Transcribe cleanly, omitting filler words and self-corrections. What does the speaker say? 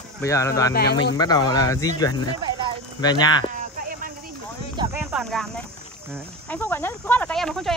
Bây giờ là đoàn nhà mình bắt đầu là di chuyển về nhà. Các em ăn cái gì? Chở các em toàn gàm đấy. Anh Phúc cả nhất khoát là các em nó không cho.